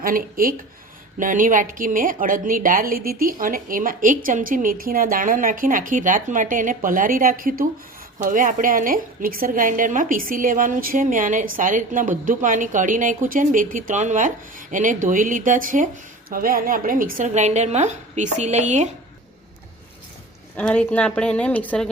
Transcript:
અને એક નાની વાટકી મેં અડદની દાળ લીધી હતી અને એમાં એક ચમચી મેથીના દાણા નાખીને આખી રાત માટે એને પલાળી રાખ્યું હતું. હવે આપણે આને મિક્સર ગ્રાઇન્ડરમાં પીસી લેવાનું છે. મેં આને સારી રીતના બધું પાણી કાઢી નાખ્યું છે અને 2થી 3 વાર એને ધોઈ લીધા છે. હવે આને આપણે મિક્સર ગ્રાઇન્ડરમાં પીસી લઈએ. આ રીતના આપણે એને મિક્સર